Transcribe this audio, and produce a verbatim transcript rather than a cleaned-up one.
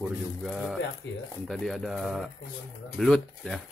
Juga. Dan tadi ada belut ya.